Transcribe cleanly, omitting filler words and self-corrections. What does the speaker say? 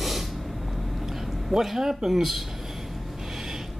What happens